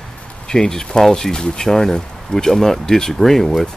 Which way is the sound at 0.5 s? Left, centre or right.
Centre.